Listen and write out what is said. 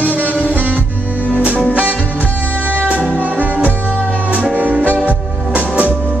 (no speech)